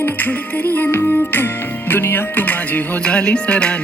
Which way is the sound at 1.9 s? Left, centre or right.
Left.